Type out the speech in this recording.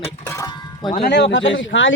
మొన్ననే ఒక అతనికి ఖాళీ.